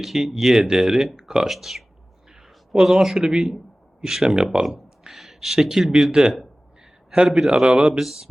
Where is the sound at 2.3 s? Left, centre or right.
Centre.